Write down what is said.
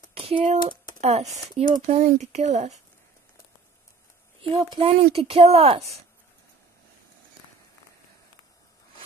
Kill us. You are planning to kill us. You are planning to kill us.